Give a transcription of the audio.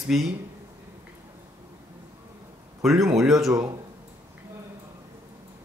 볼륨 올려 줘.